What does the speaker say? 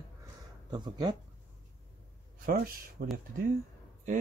Don't forget, first what you have to do